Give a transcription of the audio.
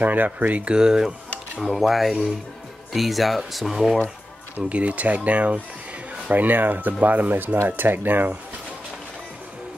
Turned out pretty good. I'm gonna widen these out some more and get it tacked down. Right now, the bottom is not tacked down.